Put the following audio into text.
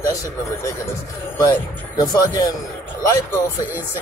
That shit been ridiculous. But the fucking light bill for 8